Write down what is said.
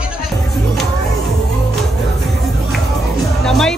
Na may.